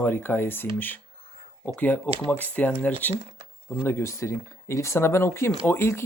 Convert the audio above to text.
Hikayesiymiş. Okumak isteyenler için bunu da göstereyim. Elif, sana ben okuyayım. O ilk